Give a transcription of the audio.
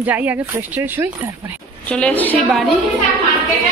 যাই আগে ফ্রেশ ট্রেশ হই, তারপরে চলে এসেছি বাড়ি।